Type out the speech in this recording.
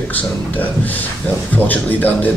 And fortunately Dan did.